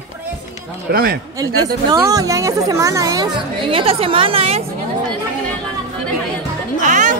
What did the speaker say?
Espérame. El 10, no, ya en esta semana es. En esta semana es. Ah.